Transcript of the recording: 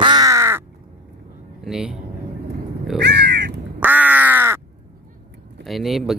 Ini. Tuh. Nah, ini.